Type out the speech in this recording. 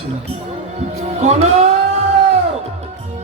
Kanak!